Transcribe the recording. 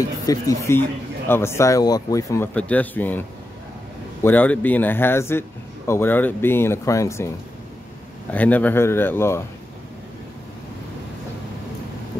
50 feet of a sidewalk away from a pedestrian without it being a hazard or without it being a crime scene. I had never heard of that law.